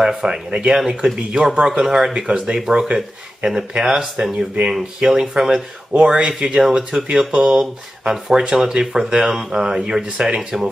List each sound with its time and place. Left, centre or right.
0.0 s speech: centre
5.9 s speech: right